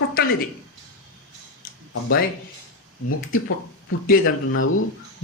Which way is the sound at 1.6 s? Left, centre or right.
Left.